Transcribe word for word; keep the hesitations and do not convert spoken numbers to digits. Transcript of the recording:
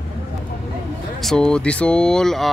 So this all are.